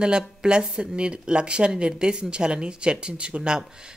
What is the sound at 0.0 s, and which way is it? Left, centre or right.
Speech, right.